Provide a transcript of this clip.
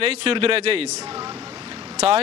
Sürdüreceğiz. Tahir.